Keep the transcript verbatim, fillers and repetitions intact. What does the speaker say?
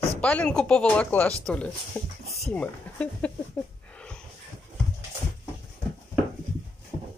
Спаленку поволокла, что ли? Сима.